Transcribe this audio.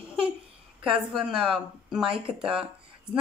Казва на майката: